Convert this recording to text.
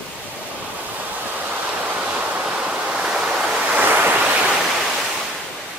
(no speech)